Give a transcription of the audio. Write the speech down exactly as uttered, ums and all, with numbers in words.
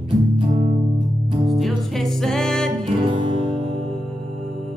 Still chasing you.